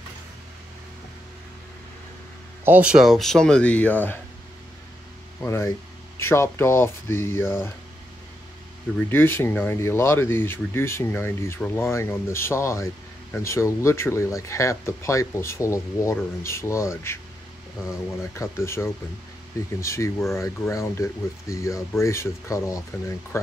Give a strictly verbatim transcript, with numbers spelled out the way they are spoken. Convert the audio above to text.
Also, some of the, uh, when I chopped off the, uh, the reducing ninety, a lot of these reducing nineties were lying on the side, and so literally like half the pipe was full of water and sludge uh, when I cut this open. You can see where I ground it with the uh, abrasive cut off and then cracked.